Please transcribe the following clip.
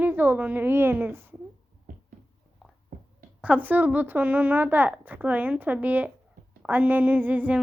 Olun, üyemiz. Katıl butonuna da tıklayın. Tabii anneniz izin